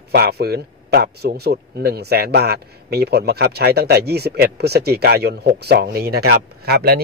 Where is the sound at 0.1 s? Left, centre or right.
Right.